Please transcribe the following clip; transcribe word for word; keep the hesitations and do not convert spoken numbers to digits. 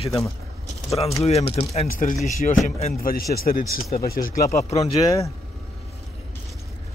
Się tam brandzlujemy tym N czterdzieści osiem, N dwadzieścia cztery, trzysta dwadzieścia sześć, klapa w prądzie.